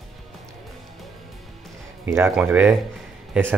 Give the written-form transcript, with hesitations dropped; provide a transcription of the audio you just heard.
Mirad cómo se ve esa.